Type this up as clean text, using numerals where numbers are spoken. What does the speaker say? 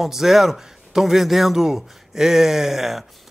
Estão vendendo.